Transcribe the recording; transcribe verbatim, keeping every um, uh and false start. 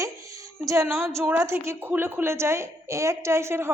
যেন জোড়া থেকে খুলে খুলে যায়, এ এক টাইপের।